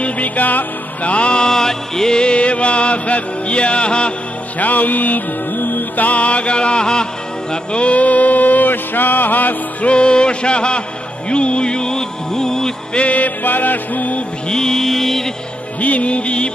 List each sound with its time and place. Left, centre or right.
0.0 s music: left
1.1 s music: left
4.6 s music: left; by 7.1 s centre
7.7 s a sound: left
9.8 s a sound: left
11.2 s music: left
12.9 s music: left
14.5 s music: centre
15.8 s music: left